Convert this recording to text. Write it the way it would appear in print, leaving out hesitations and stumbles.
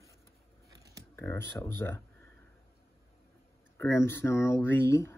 Got ourselves a Grimmsnarl V.